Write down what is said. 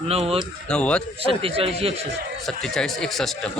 90. 90. 47 61. 47 61.